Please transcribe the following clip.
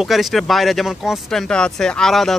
বুখারেস্টের বাইরে যেমন কনস্ট্যান্টা আছে, আরাদ।